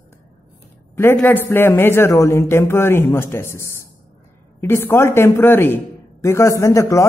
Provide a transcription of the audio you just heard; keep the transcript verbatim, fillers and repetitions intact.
Platelets play a major role in temporary hemostasis. It is called temporary because when the clot